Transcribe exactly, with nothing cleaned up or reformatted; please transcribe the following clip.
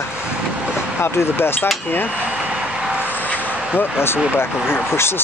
I'll do the best I can. Oh, let's go back over here and push this.